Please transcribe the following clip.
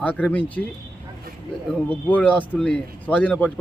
ఆక్రమించి వక్ఫ్ బోర్డు ఆస్తుల్ని స్వాధీనపరచుకో.